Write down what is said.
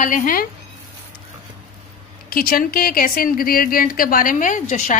वाले हैं किचन के एक ऐसे इंग्रेडिएंट के बारे में जो शायद।